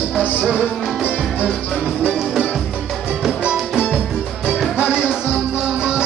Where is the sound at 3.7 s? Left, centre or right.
Centre.